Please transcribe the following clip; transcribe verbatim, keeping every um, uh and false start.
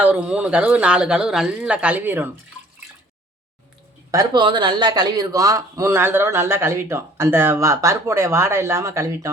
ஒரு மூணு கழுவு நாலு கழுவு நல்லா கழுவிடணும். பருப்பை வந்து நல்லா கழுவிருக்கோம். மூணு நாலு தடவை நல்லா கழுவிட்டோம். அந்த வ பருப்புடைய வாடை இல்லாமல் கழுவிட்டோம்.